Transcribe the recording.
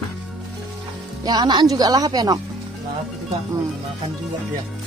Yang anakan juga lahap ya, Nok? Lahap itu, Kak. Makan juga dia.